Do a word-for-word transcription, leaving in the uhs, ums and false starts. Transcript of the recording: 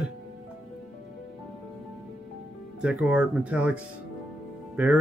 DecoArt Metallics Berry.